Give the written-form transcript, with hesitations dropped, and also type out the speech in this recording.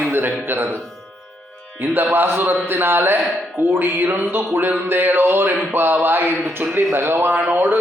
அமைந்திருக்கிறது. இந்த பாசுரத்தினால கூடியிருந்து குளிர்ந்தேலோர் எம்பாவாய் என்று சொல்லி பகவானோடு